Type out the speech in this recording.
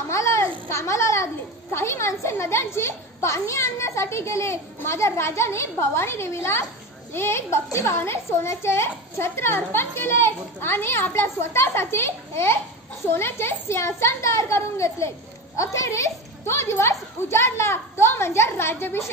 कामाला लागले. काही माणसे नद्यांची पाणी आणण्यासाठी गेले. माझ्या राजाने भवानी देवीला एक भक्तिभावाने सोन्याचे छत्र अर्पण केले आणि आपल्या स्वतःसाठी एक सोन्याचे सिंहासन तयार करून घेतले. अखेरीस तो दिवस उजाडला, तो म्हणजे राज्याभिषेक.